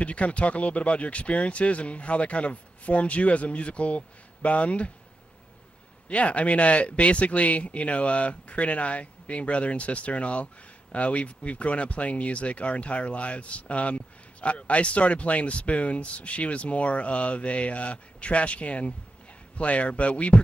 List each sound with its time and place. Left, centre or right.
0.0 s speech: left
6.0 s speech: left